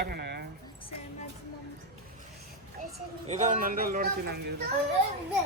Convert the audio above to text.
ಇದು ನಂದಲ್ಲಿ ನೋಡ್ತೀನಿ ಹಂಗಿದ್ರೆ.